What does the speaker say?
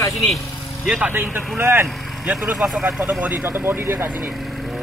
Kat sini. Dia tak ada intercooler kan. Dia terus masuk kat throttle body. Throttle body dia kat sini.